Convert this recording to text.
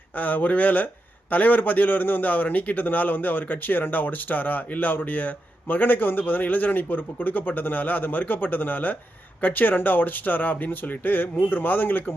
ஒருவேளை தலைவர் பதவியிலிருந்து வந்து அவரை நீக்கிட்டதுனால வந்து அவர் கட்சியை ரெண்டா உடைச்சிட்டாரா, இல்லை அவருடைய மகனுக்கு வந்து பார்த்தீங்கன்னா இளைஞரணி பொறுப்பு கொடுக்கப்பட்டதுனால அதை மறுக்கப்பட்டதுனால கட்சியை ரெண்டா உடைச்சிட்டாரா அப்படின்னு சொல்லிட்டு 3 மாதங்களுக்கு.